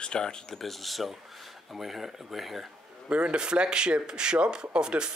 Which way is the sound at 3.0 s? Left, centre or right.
Right.